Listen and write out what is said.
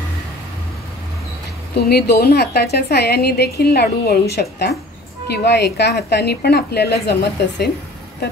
तुम्ही दोन हाताच्या साहाय्याने देखील लाडू वळू शकता किंवा एका हाताने पण आपल्याला जमत असेल तर.